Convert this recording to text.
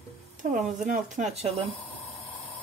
Tavamızın altını açalım.